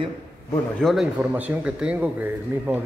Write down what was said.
Bueno, yo la información que tengo, que el mismo